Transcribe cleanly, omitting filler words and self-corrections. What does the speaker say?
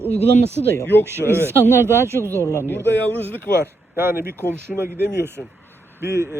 Uygulaması da yokmuş. Yoktu, evet. İnsanlar daha çok zorlanıyor. Burada yalnızlık var. Yani bir komşuna gidemiyorsun. Bir